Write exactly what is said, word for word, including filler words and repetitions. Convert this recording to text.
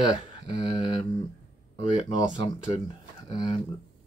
Yeah, um, away at Northampton. Um,